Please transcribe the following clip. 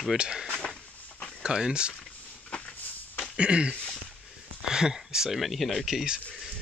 Wood cuttings. So many hinokis.